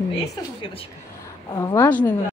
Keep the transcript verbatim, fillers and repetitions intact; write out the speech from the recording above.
Есть салфеточка? Влажный, но.